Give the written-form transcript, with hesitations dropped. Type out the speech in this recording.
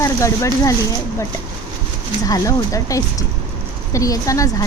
फार गडबड झाली आहे, बट झालं होतं टेस्टी. तर येताना झाली.